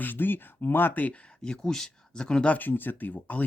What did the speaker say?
Завжди мати якусь законодавчу ініціативу. Але